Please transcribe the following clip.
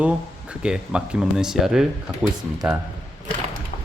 크게 막힘없는 시야를 갖고 있습니다.